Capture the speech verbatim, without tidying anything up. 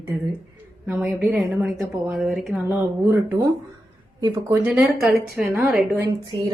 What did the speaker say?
நம்ம எப்படி ரெண்டு மணிக்கு தான் போவோம். அது வரைக்கும் நல்லா ஊறட்டும். இப்போ கொஞ்ச நேரம் கழிச்சு வேணால் ரெட் ஒயின் சீரப்.